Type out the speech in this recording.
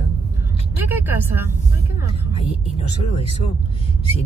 Mira qué casa. Ay, qué maja. Ay, y no solo eso, sino